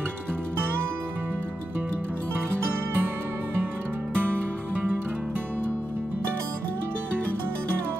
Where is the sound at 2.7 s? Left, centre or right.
Right.